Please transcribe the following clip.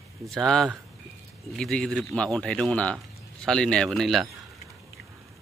जा गिदिर गिदिर मा अन्थाइ दङ ना, सालिनायाबो नैला।